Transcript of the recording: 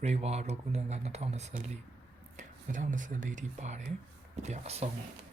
Reiwa ရုခုနက2024 2024ထိပါတယ်ဒီအစုံ။